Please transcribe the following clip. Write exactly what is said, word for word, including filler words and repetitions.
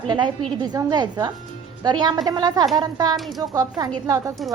आपल्याला हे पीठ भिजवून घ्यायचं. तर यामध्ये मला साधारणतः मी जो कप सांगितला होता सुरुवात.